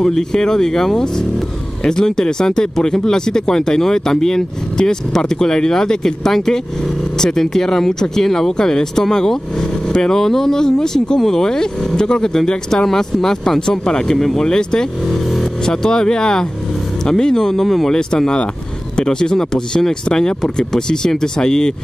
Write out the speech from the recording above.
ligero, digamos. Es lo interesante. Por ejemplo, la 749 también tiene particularidad de que el tanque se te entierra mucho aquí en la boca del estómago, pero no es incómodo, ¿eh? Yo creo que tendría que estar más panzón para que me moleste. O sea, todavía a mí no me molesta nada, pero sí es una posición extraña porque pues sí sientes ahí.